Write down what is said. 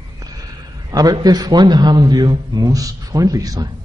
Aber wer Freunde haben will, muss freundlich sein.